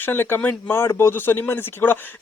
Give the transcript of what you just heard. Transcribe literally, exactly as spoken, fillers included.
Comment ಮಾಡಬಹುದು. So ನಿಮ್ಮ ಅನಿಸಿಕೆ ಕೂಡ.